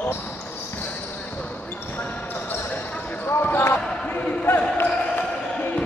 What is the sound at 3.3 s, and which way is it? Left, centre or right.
Basketball bounce, left.